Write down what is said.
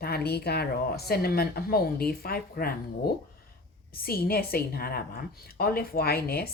ဒါလေးကတော့ cinnamon အမှုန့်လေး5 gram ကိုဆီနဲ့စိမ်ထားတာပါ။ Olive oil နဲ့။